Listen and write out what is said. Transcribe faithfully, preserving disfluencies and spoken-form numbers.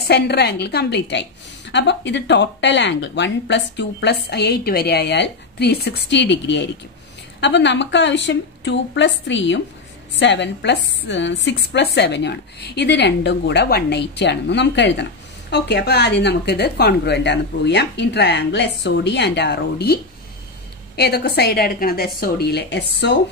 Centre angle complete ആയി. അപ്പോൾ ഇത് total angle one plus two plus eight വരെ ആയാൽ three sixty degree ആയിരിക്കും. അപ്പൊ നമുക്ക് ആവശ്യം ടു പ്ലസ് ത്രീയും seven plus six plus സെവനും ആണ്. ഇത് രണ്ടും കൂടെ വൺ എയ്റ്റി ആണെന്ന് നമുക്ക് എഴുതണം. ഓക്കെ, അപ്പൊ ആദ്യം നമുക്കിത് കോൺഗ്രുവന്റ് ആണെന്ന് പ്രൂവ് ചെയ്യാം. In triangle S O D and R O D, ഏതൊക്കെ സൈഡാണ് എടുക്കണത്? S O ഡിയിലെ S O.